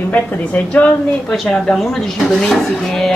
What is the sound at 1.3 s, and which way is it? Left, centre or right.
Speech, centre.